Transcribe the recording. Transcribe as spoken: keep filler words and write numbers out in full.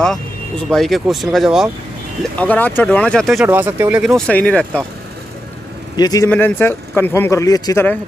उस भाई के क्वेश्चन का जवाब, अगर आप चढ़वाना चाहते हो चढ़वा सकते हो, लेकिन वो सही नहीं रहता। ये चीज़ मैंने इनसे कंफर्म कर ली अच्छी तरह।